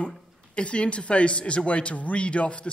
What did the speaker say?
if the interface is a way to read off the